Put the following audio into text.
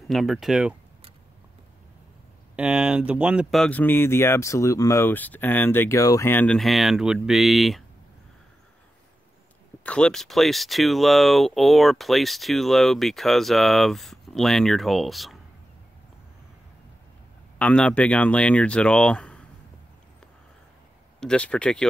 Number two. And the one that bugs me the absolute most, and they go hand in hand, would be clips placed too low or placed too low because of lanyard holes. I'm not big on lanyards at all. This particular